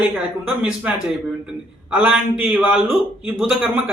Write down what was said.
కాకుండా miss match అయిపోయి ఉంటుంది. అలాంటి వాళ్ళు ఈ బుధకర్మ.